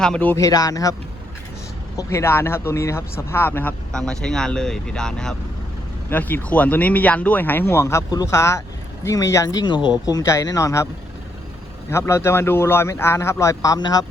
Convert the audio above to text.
พามาดูเพดานนะครับ พวกเพดานนะครับ ตัวนี้นะครับ สภาพนะครับ ตามการใช้งานเลยเพดานนะครับ แล้วขีดข่วนตัวนี้มียันด้วยหายห่วงครับ คุณลูกค้ายิ่งมียันยิ่งโอ้โหภูมิใจแน่นอนครับ นะครับ เราจะมาดูรอยเม็ดอาร์นะครับ รอยปั๊มนะครับ